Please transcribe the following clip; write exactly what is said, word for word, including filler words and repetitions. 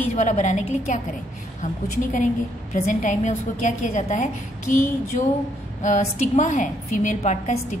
वाला बनाने के लिए क्या करें? हम कुछ नहीं करेंगे। प्रेजेंट टाइम में उसको क्या किया जाता है कि जो स्टिग्मा है, फीमेल पार्ट का स्टिग्मा।